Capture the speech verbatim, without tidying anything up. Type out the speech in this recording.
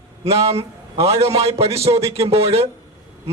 നാം ആഴമായി പരിശോധിക്കുമ്പോൾ.